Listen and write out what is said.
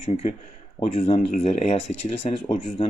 Çünkü o cüzdanınız üzeri eğer seçilirseniz o cüzdanın